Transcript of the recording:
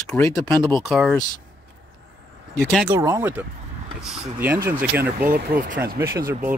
Great dependable cars. You can't go wrong with them. The engines, again, are bulletproof. Transmissions are bulletproof.